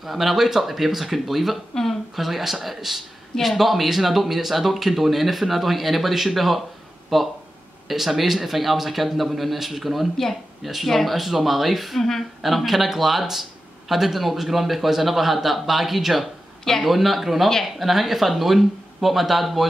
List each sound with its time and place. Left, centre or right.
0.0 s speech: centre
10.9 s speech: centre
11.1 s speech: centre